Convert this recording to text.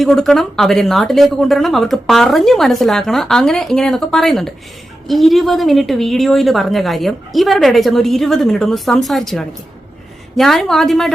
കൊടുക്കണം, അവരെ നാട്ടിലേക്ക് കൊണ്ടുവരണം, അവർക്ക് പറഞ്ഞു മനസ്സിലാക്കണം, അങ്ങനെ ഇങ്ങനെയെന്നൊക്കെ പറയുന്നുണ്ട്. 20 മിനിറ്റ് വീഡിയോയിൽ പറഞ്ഞ കാര്യം ഇവരുടെ ഇടയിൽ ചെന്ന് ഒരു 20 മിനിറ്റ് ഒന്ന് സംസാരിച്ച് കാണിക്കും. ഞാനും ആദ്യമായിട്ട്.